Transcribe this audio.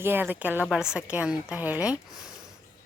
ಅದಕ್ಕೆಲ್ಲ ಬಳಸೋಕ್ಕೆ ಅಂತ ಹೇಳಿ.